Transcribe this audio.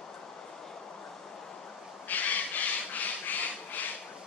(no speech)